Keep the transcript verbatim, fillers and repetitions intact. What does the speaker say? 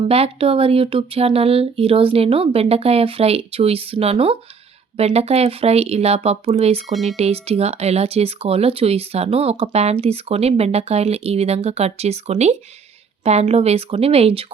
Back to our YouTube channel. ఈరోజు నేను బెండకాయ ఫ్రై చూపిస్తున్నాను. బెండకాయ ఫ్రై ఇలా పప్పులు వేసుకొని టేస్టీగా ఎలా చేసుకోవాలో చూపిస్తాను. ఒక ప్యాన్ తీసుకొని బెండకాయలు ఈ విధంగా కట్ చేసుకొని ప్యాన్లో వేసుకొని వేయించుకో.